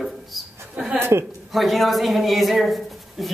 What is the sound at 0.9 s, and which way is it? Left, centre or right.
Speech, right.